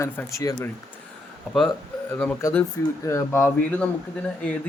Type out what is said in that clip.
Manufacture ചെയ്യാൻ കഴിയും. അപ്പോൾ നമുക്കത് ഭാവിയിൽ നമുക്കിതിനെ ഏത്